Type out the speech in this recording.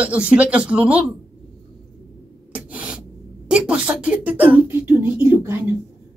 Sila kaslunon. Di pa sakit, tita. Tungod kay dunay ilugan.